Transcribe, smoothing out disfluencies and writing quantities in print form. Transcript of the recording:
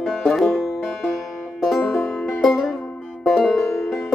(no speech)